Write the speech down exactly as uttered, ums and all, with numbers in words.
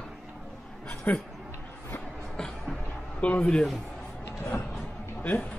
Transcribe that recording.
Come over there, man. Eh?